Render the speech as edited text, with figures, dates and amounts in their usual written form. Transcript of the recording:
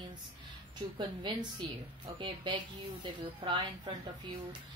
Means to convince you, okay, beg you, they will cry in front of you.